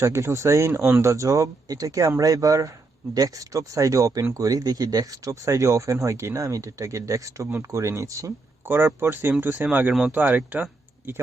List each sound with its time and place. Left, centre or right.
0.0 s speech: right
8.6 s speech: right